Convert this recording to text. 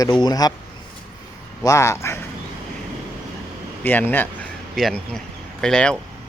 จะดูนะครับ ว่า เปลี่ยนเนี่ย เปลี่ยนไปแล้ว